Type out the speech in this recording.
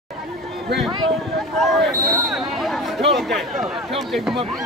Tell them they come up.